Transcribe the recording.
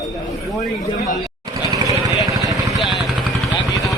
ગોળી જમા.